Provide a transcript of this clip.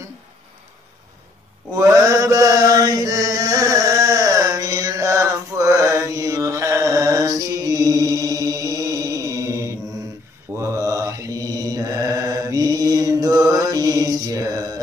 وبعدنا من أفواه الحاسدين، وأحينا بإندونيسيا.